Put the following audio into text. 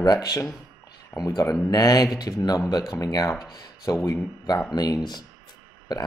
Direction, and we've got a negative number coming out, so that means, but.